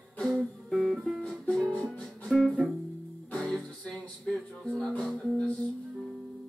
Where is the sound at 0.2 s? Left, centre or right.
Centre.